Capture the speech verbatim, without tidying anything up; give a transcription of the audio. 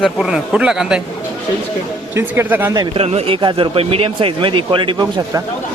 हजार पूर्ण. कुठला कांदा आहे? चिंचखेडचा कांदा आहे मित्रांनो. एक हजार रुपये. मीडियम साईज मध्ये क्वालिटी बघू शकता.